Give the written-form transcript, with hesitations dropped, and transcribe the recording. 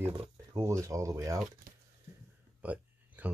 Be able to pull this all the way out, but it comes.